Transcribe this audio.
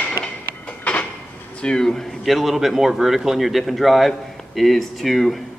To get a little bit more vertical in your dip and drive is to